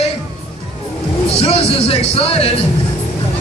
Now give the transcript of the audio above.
Susan's excited.